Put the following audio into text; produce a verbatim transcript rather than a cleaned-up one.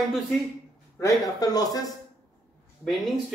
To see, right, after losses, bending.